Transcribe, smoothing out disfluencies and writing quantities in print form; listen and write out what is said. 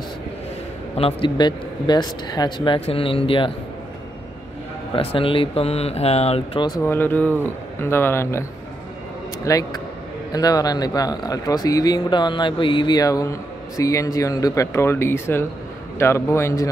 One of the best hatchbacks in India presently. ഇപ്പം അൾട്രോസ് പോലൊരു, എന്താ പറയണ്ടേ, ലൈക്ക് എന്താ പറയണ്ടേ, ഇപ്പം അൾട്രോസ് EVയും കൂടെ വന്നാൽ ഇപ്പോൾ EV ആവും, CNG ഉണ്ട്, petrol, diesel, turbo engine.